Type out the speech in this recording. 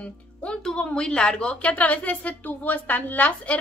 Un tubo muy largo que a través de ese tubo están las